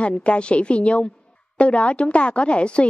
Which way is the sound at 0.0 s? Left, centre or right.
Left.